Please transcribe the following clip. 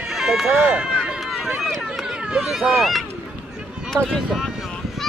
等车，陆地车，上去。